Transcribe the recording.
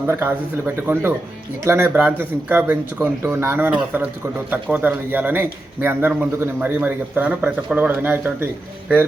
అందరికి ఆశీస్సులు పెట్టుకుంటూ ఇట్లనే బ్రాంచెస్ ఇంకా పెంచుకుంటూ నాణ్యమైన వస్త్రాలు తక్కువ ధరలు ఇవ్వాలని మీ అందరి ముందుకు నేను మరీ మరీ చెప్తున్నాను. ప్రతి ఒక్కళ్ళు కూడా వినాయక చవితి పేరు.